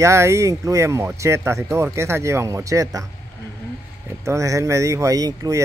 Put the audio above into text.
Ya ahí incluye mochetas y todo, porque esas llevan mocheta. Entonces él me dijo, ahí incluye